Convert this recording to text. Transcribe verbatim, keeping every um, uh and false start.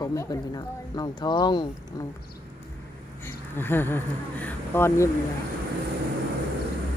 ผมให้เพิ่นพี่น้องน้องทองน้อง พรยิ้มอยู่.